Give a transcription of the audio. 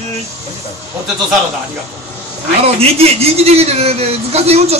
ポテトサラダありがとう。あの人気人気人気で図鑑幼稚。